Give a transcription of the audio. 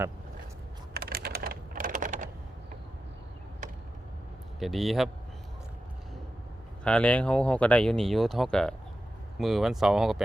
ก็ดีครับ ค่าแรงเฮาก็ได้อยู่นี่อยู่ เฮาก็มื้อวันเสาร์เฮาก็ไป